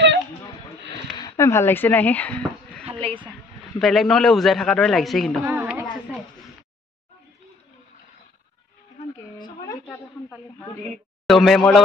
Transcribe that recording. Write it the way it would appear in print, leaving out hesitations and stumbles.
ভাল লাগিছে নাই আহি? ভাল লাগিছে। বেলেগ নহ'লে উজাই থকাৰ দৰে লাগিছে কিন্তু। মেমৰ লগত।